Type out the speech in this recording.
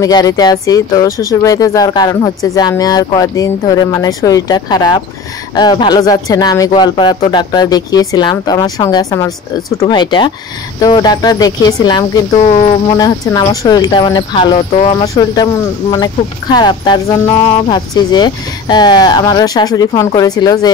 আমি গাড়িতে আছি। তো শ্বশুর বাড়িতে যাওয়ার কারণ হচ্ছে যে আমি আর কদিন ধরে মানে শরীরটা খারাপ, ভালো যাচ্ছে না। আমি গোয়ালপাড়া তো ডাক্তার দেখিয়েছিলাম, তো আমার সঙ্গে আছে আমার ছোটো ভাইটা, তো ডাক্তার দেখিয়েছিলাম, কিন্তু মনে হচ্ছে না আমার শরীরটা মানে ভালো। তো আমার শরীরটা মানে খুব খারাপ, তার জন্য ভাবছি যে আমার শাশুড়ি ফোন করেছিল যে।